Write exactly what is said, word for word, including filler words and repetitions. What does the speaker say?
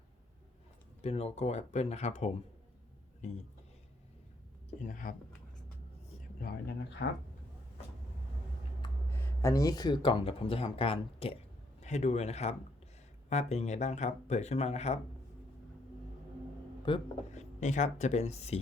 เป็นโลโก้ Apple นะครับผม นี่ นี่นะครับ เรียบร้อยแล้วนะครับ อันนี้คือกล่องเดี๋ยวผมจะทำการแกะให้ดูเลยนะครับ ว่าเป็นยังไงบ้างครับ เปิดขึ้นมานะครับ ปึ๊บ นี่ครับจะเป็นสี